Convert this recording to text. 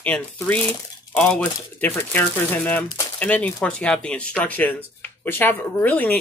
and 3, all with different characters in them. And then, of course, you have the instructions, which have really neat